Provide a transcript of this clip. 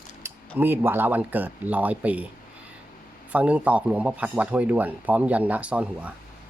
มีดวาระวันเกิด100 ปี ฝั่งหนึ่งตอกหลวงพ่อพัดวัดห้วยด้วน พร้อมยันนะซ่อนหัว